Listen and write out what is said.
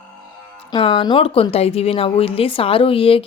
ನೋಡ್ಕೊತಾ ಇದ್ದೀವಿ ನಾವು ಇಲ್ಲಿ ಸಾರು ಹೇಗೆ.